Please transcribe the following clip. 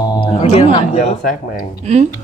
Con kia nằm Nhân sát màn. Ừ.